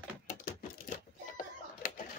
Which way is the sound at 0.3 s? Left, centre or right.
Left.